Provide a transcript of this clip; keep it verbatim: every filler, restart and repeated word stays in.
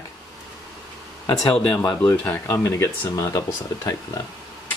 That's held down by blue tack. I'm gonna get some uh, double-sided tape for that.